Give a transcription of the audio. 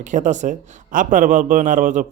ক্ষেত আছে, আপনারা ভাববেন আর।